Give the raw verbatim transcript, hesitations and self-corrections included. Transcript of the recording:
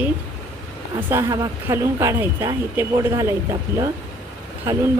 असा हा भाग खालून काढायचा, इथे बोट घालायचं आपलं खालून.